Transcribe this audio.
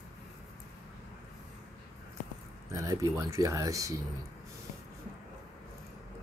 奶奶比玩具还要吸引你。